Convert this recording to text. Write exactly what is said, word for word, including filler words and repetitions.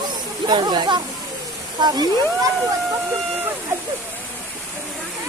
شلون الباقي؟